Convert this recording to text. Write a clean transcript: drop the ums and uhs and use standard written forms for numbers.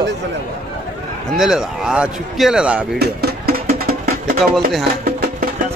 अंदे लेदा चुपके लेदा वीडियो कितना बोलते हैं।